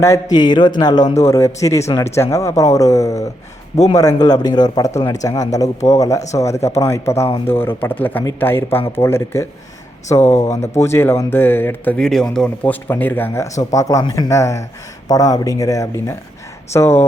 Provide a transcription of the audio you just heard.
2024 வந்து ஒரு வெப் சீரிஸில் நடித்தாங்க. அப்புறம் ஒரு பூமரங்கள் அப்படிங்கிற ஒரு படத்தில் நடித்தாங்க. அந்தளவுக்கு போகலை. ஸோ அதுக்கப்புறம் இப்போ தான் வந்து ஒரு படத்தில் கமிட் ஆகியிருப்பாங்க போல் இருக்குது. ஸோ அந்த பூஜையில் வந்து எடுத்த வீடியோ வந்து ஒன்று போஸ்ட் பண்ணியிருக்காங்க. ஸோ பார்க்கலாம் என்ன படம் அப்படின்னு. ஸோ.